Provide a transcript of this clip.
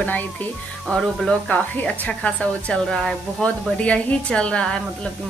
बनाई थी और वो ब्लॉग काफ़ी अच्छा खासा वो चल रहा है, बहुत बढ़िया ही चल रहा है, मतलब।